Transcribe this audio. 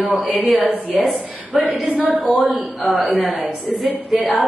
areas, yes, but it is not all in our lives, is it? There are